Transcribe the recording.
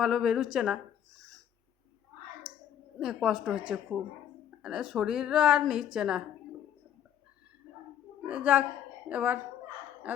ভালো বেরোচ্ছে না, কষ্ট হচ্ছে খুব, মানে শরীরও আর নিচ্ছে না। যাক এবার।